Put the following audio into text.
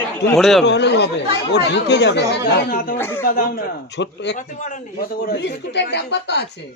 ভরে যাবে। হলেও হবে, ও ঢুকে যাবে। ছোট্ট এক বিস্কুটের ডাব্বা তো আছে।